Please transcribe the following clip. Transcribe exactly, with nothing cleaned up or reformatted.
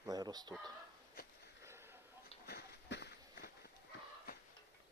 Не ростуть.